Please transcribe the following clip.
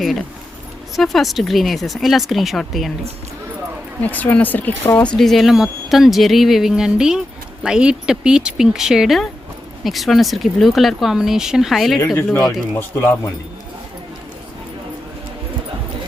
Shade. So first green వేసేసాం. ఇలా screen shot తీయండి. నెక్స్ట్ వన్ వచ్చరికి క్రాస్ డిజైన్లో మొత్తం జెరీ వీవింగ్ అండి. Light peach pink shade. Next one వచ్చరికి blue colour combination, highlight blue. వాళ్ళకి మస్తు లాభం అండి.